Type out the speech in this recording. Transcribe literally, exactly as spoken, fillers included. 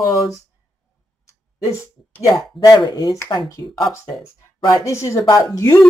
This, yeah, there it is. Thank you. Upstairs. Right, this is about you.